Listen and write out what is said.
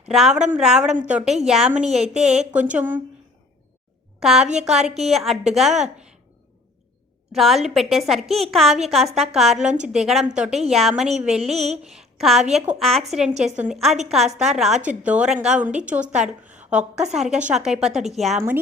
రావడంతో యామిని అయితే కొంచెం కావ్య కారుకి అడ్డుగా రాళ్ళు పెట్టేసరికి కావ్య కాస్త కారులోంచి దిగడంతో యామిని వెళ్ళి కావ్యకు యాక్సిడెంట్ చేస్తుంది. అది కాస్త రాజు దూరంగా ఉండి చూస్తాడు. ఒక్కసారిగా షాక్ అయిపోతాడు. యామిని.